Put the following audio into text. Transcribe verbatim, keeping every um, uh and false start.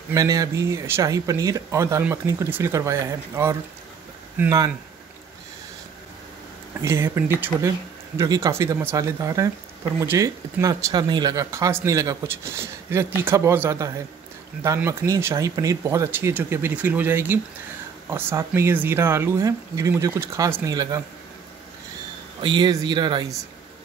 मैंने अभी शाही पनीर और दाल मखनी को रिफ़िल करवाया है और नान। ये है पिंडी छोले जो कि काफ़ी मसालेदार है, पर मुझे इतना अच्छा नहीं लगा, ख़ास नहीं लगा कुछ। इसे तीखा बहुत ज़्यादा है। दाल मखनी शाही पनीर बहुत अच्छी है जो कि अभी रिफ़िल हो जाएगी। और साथ में ये ज़ीरा आलू है, ये भी मुझे कुछ ख़ास नहीं लगा। और ये ज़ीरा राइस।